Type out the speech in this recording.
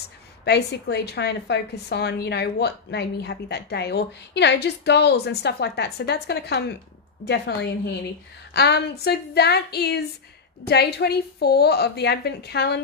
Basically trying to focus on, you know, what made me happy that day, or, you know, just goals and stuff like that. So that's going to come definitely in handy. So that is day 24 of the Advent calendar.